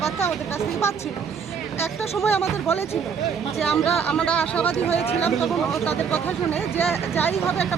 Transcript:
বার্তা ওদের কাছ থেকে পাচ্ছি না। একটা সময় আমাদের বলেছিল যে আমরা আশাবাদী হয়েছিলাম তখন তাদের কথা শুনে যে যাই হবে একটা।